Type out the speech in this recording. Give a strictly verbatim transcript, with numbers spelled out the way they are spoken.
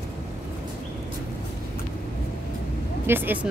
This is